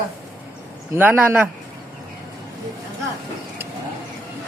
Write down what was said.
না না না।